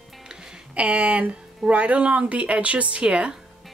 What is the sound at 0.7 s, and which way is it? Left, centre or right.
Speech, right.